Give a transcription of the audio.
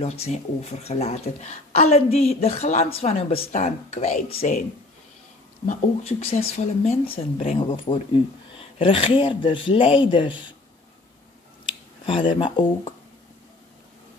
Lot zijn overgelaten. Allen die de glans van hun bestaan kwijt zijn. Maar ook succesvolle mensen brengen we voor u. Regeerders, leiders. Vader, maar ook